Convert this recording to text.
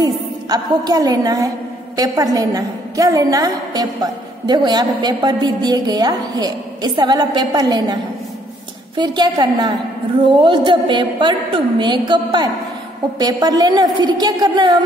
आपको क्या लेना है? पेपर लेना है। क्या लेना है? पेपर। देखो यहाँ पे पेपर भी दिए गया है, ऐसा वाला पेपर लेना है। फिर क्या करना है? Roll the paper to make a pipe. वो पेपर लेना, फिर क्या करना है?